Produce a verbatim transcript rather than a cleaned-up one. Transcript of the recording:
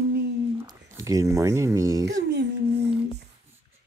Good morning, Meese. Come here, Meese.